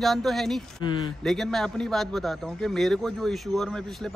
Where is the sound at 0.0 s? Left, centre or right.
Centre.